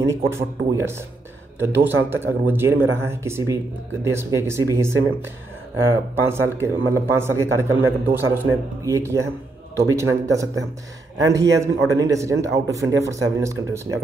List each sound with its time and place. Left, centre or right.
0.0 s speech: centre
6.2 s speech: centre